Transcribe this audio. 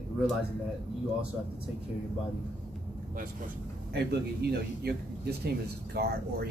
Realizing that you also have to take care of your body. Last question. Hey, Boogie, you know, this team is guard-oriented.